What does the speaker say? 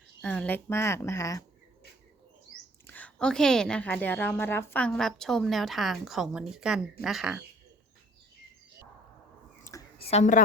เล็กมากนะคะ โอเคนะคะ เดี๋ยวเรามารับฟังรับชมแนวทางของวันนี้กันนะคะ สำหรับ